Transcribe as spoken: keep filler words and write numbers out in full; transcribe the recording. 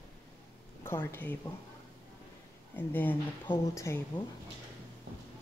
Card table. And then the pool table.